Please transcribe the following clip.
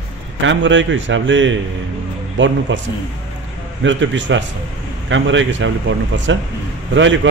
काम गराएको हिसाबले बढ्नुपर्छ, मेरो त्यो विश्वास छ। काम गराएको हिसाबले बढ्नुपर्छ र अहिले।